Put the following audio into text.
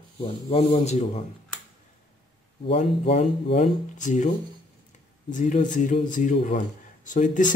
1 1 1 0 1 1 1 1 1 0 0 0 0 1. So this